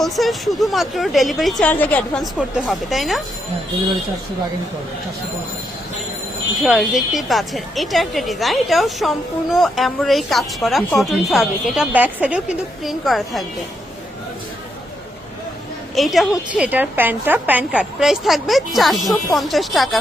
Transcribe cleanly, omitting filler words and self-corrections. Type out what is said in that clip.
Wholesale শুধুমাত্র delivery charge আগে advance করতে হবে, তাই না? হ্যাঁ, ডেলিভারি চার্জ শুধু আগে নিতে হবে, 450। ভিউয়ার্স, দেখতেই পাচ্ছেন এটা একটা ডিজাইন, এটাও সম্পূর্ণ এমব্রয়ডারি কাজ করা কটন ফ্যাব্রিক। এটা ব্যাক সাইডেও কিন্তু প্রিন্ট করা থাকবে। এইটা হচ্ছে এটার প্যান্টটা, প্যান্ট কাট। প্রাইস থাকবে 450 টাকা।